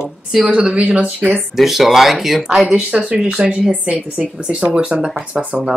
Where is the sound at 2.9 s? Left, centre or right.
Right.